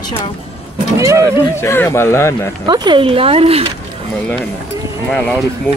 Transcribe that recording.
Ciao. I'm not a teacher. Me, I'm a learner. Okay, learn. I'm a learner. Am I allowed to smoke?